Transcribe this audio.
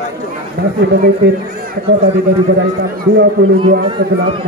Masih memimpin skor tadi dari Badak Hitam 22-11.